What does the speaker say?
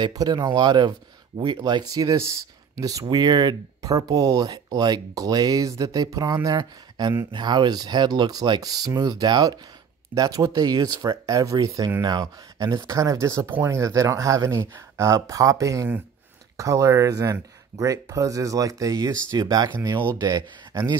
They put in a lot of weird, like, see this weird purple like glaze that they put on there, and how his head looks like smoothed out. That's what they use for everything now. And it's kind of disappointing that they don't have any popping colors and great poses like they used to back in the old day. And these